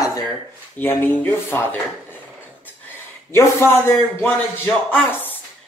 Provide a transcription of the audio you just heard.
Father, yeah, I mean your father wanted your ass.